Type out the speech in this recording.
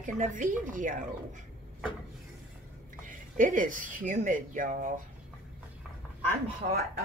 In a video. It is humid, y'all. I'm hot.